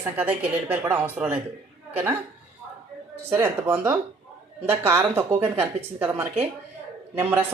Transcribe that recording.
కదా, ఇంక ఎల్లుల్లిపాయలు కూడా అవసరం లేదు. ఓకేనా? చూసారా ఎంత బాగుందో. ఇందాక కారం తక్కువ కింద కనిపించింది కదా మనకి. నిమ్మరసం.